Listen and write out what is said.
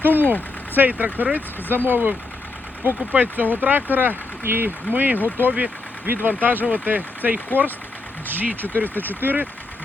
Тому цей тракторець замовив покупець цього трактора, і ми готові відвантажувати цей Хорст G404.